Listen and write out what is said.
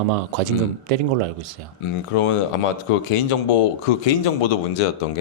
아마 과징금 때린 걸로 알고 있어요. 그러면 아마 그 개인정보도 문제였던 게.